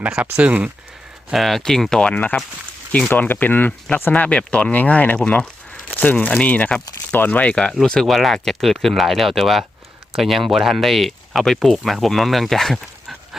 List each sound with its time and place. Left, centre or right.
0.0 s speech: centre
1.3 s speech: centre
3.1 s speech: left; by 13.1 s centre